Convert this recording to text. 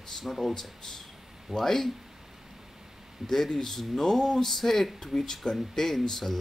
Not all sets. Why? There is no set which contains a